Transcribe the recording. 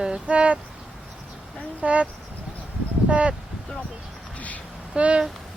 셋, 셋, 셋, 둘.